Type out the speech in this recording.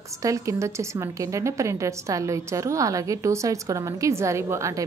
Style కింద వచ్చేసి మనకి ఏంటంటే ప్రింటెడ్ స్టైల్లో ఇచ్చారు. అలాగే టూ సైడ్స్ కూడా మనకి జరీ అంటే.